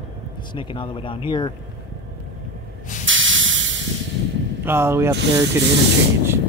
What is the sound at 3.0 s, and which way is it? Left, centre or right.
Hiss, right.